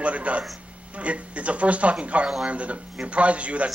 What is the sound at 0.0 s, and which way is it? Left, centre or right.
Speech, right.